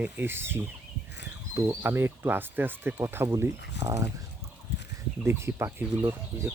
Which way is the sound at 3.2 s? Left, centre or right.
Right.